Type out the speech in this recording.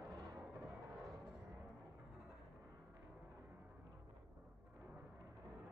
(no speech)